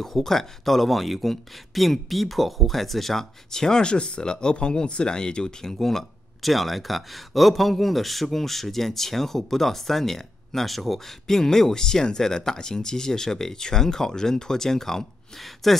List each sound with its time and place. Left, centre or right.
0.0 s speech: centre
3.4 s speech: centre
3.8 s speech: left; by 6.0 s centre
6.4 s a man's voice: centre
15.4 s speech: centre